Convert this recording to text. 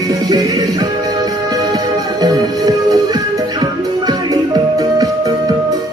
嗯。